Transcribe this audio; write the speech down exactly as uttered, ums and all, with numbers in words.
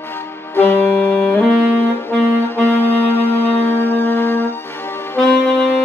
(no speech)